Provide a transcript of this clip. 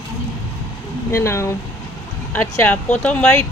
এ নাও। আচ্ছা, প্রথম বাইট।